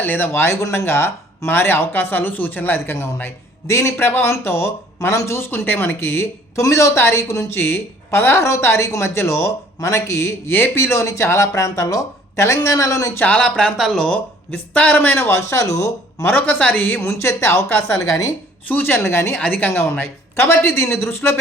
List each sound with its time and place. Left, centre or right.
0.0 s speech: left
0.4 s a woman's voice: left
3.9 s speech: left
6.6 s a woman's voice: left
10.5 s speech: left
13.2 s speech: left
13.7 s speech: centre
14.5 s speech: left
15.2 s speech: left
16.2 s speech: left
17.7 s a woman's voice: left
19.4 s speech: left
20.3 s a woman's voice: left